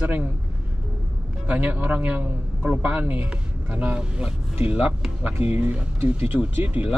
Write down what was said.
Sering banyak orang yang kelupaan nih, karena dilap lagi dicuci, dilap.